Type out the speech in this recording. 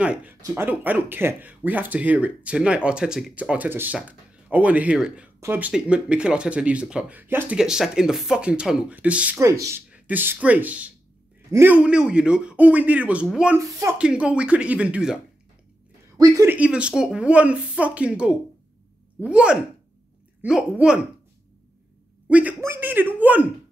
So I don't care. We have to hear it. Tonight, Arteta sacked. I want to hear it. Club statement, Mikel Arteta leaves the club. He has to get sacked in the fucking tunnel. Disgrace. Disgrace. 0-0, you know. All we needed was one fucking goal. We couldn't even do that. We couldn't even score one fucking goal. One. Not one. We needed one.